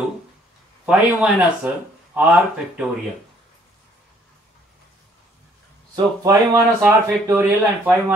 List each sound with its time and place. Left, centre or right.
0.8 s speech: centre
5.9 s speech: centre